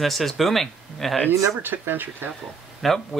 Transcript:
Is booming. And you never took venture capital. Nope.